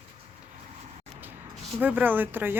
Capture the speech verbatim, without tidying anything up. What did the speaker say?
Вибрали троянду.